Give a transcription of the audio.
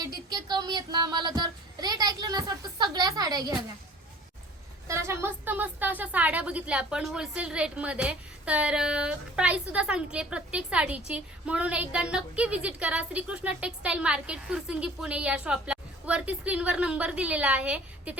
Rate इतके कमी आहेत ना, मला तर रेट ऐकलं ना असं वाटतं सगळ्या साड्या घ्याव्या. तर अशा मस्त मस्त अशा साड्या बघितल्या आपण होलसेल रेटमध्ये. तर प्राइस सुद्धा सांगितली प्रत्येक साडीची, म्हणून एकदा नक्की विजिट करा श्रीकृष्ण टेक्सटाईल मार्केट, फुरसुंगी, पुणे या शॉपला. वरती स्क्रीनवर नंबर दिलेला आहे तिथे.